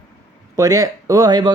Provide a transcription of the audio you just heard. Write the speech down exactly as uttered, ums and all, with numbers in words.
पर्याय अ आहे बघा.